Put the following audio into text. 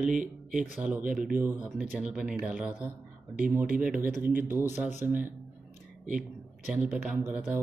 एक साल हो गया वीडियो अपने चैनल पर नहीं डाल रहा था, डिमोटिवेट हो गया था क्योंकि 2 साल से मैं एक चैनल पर काम कर रहा था।